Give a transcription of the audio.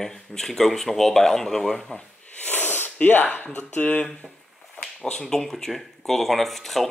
Misschien komen ze nog wel bij anderen hoor. Maar ja, dat was een dompertje. Ik wilde gewoon even het geld.